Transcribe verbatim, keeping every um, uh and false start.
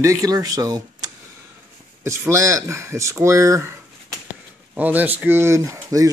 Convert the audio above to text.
Perpendicular, so it's flat, it's square, all that's good. These